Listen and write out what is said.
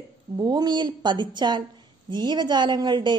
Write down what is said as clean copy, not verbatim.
ഭൂമിയിൽ പതിച്ചാൽ ജീവജാലങ്ങളുടെ